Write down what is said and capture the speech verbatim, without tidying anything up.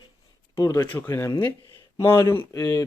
Burada çok önemli. Malum e,